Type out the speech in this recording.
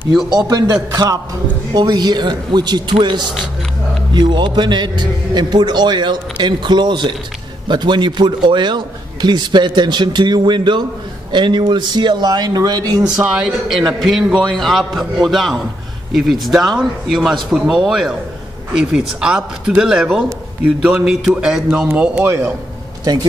You open the cup over here, which you twist. You open it and put oil and close it. But when you put oil, please pay attention to your window, and you will see a line red inside and a pin going up or down. If it's down, you must put more oil. If it's up to the level, you don't need to add no more oil. Thank you.